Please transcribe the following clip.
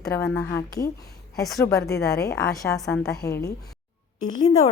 ಚಿತ್ರವನ್ನು ಹಾಕಿ ಹೆಸರು ಬರೆದಿದ್ದಾರೆ ಆಶಾಸ್ ಅಂತ ಹೇಳಿ. ಇಲ್ಲಿಂದ.